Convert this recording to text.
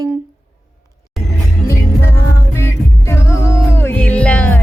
ನಿನ್ನ ಬಿಟ್ಟು ಇಲ್ಲ.